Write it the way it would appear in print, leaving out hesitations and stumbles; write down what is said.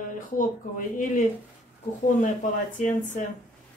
хлопковое или кухонное полотенце.